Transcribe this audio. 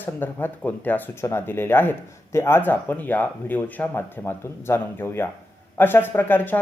संदर्भात कोणत्या सूचना दिलेल्या आहेत ते आज आपण या व्हिडिओच्या माध्यमातून जाणून घेऊया. अशाच प्रकारच्या.